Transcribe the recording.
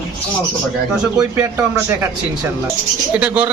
1500 টাকা একদম। দর্শক, ওই পেয়ারটাও আমরা দেখাচ্ছি ইনশাল্লাহ। এটা।